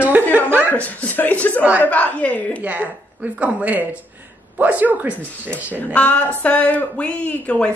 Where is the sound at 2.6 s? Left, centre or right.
Right.